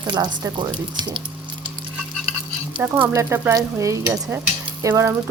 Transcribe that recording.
লাস্টে করে দিচ্ছি। দেখো আমলেটটা প্রায় হয়েই গেছে। এবার আমি